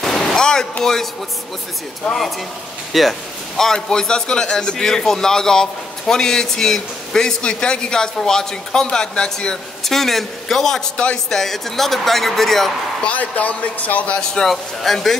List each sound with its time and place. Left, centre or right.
0.0 s a sound: centre
2.0 s a man's voice: centre
2.9 s speech: centre
3.5 s a man's voice: centre
9.8 s a man's voice: centre
13.0 s speech: left
14.3 s speech: centre